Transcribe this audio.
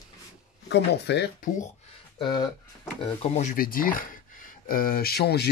Comment faire pour, comment je vais dire, changer.